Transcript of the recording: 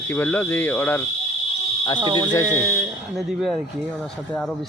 কি বললো যে অর্ডার আজকে দিতে চাইছে? এনে দিবে আর কি, ওনার সাথে আরো।